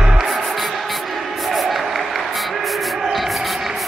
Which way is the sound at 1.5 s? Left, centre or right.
Centre.